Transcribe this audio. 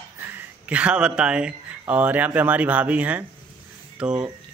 क्या बताएं। और यहाँ पे हमारी भाभी हैं तो।